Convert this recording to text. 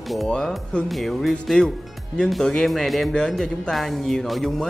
Của thương hiệu Real Steel. Nhưng tựa game này đem đến cho chúng ta nhiều nội dung mới.